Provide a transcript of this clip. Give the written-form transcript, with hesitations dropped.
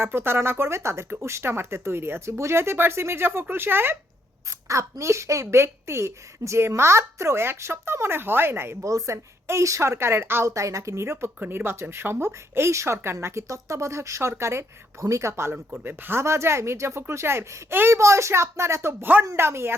প্রতারণা করবে তাদেরকে উষ্টা মারতে তৈরি আছি। বুঝাইতে পারছি মির্জা ফখরুল সাহেব? আপনি সেই ব্যক্তি যে মাত্র এক সপ্তাহ মনে হয় নাই বলছেন এই সরকারের আওতায় নাকি নিরপেক্ষ নির্বাচন সম্ভব, এই সরকার নাকি তত্ত্বাবধায়ক সরকারের ভূমিকা পালন করবে। ভাবা যায় মির্জা ফখরুল সাহেব, এই বয়সে আপনার এত ভণ্ডামি,